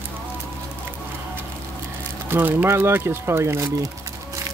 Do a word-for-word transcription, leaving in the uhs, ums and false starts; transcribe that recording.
No, in my luck, it's probably gonna be.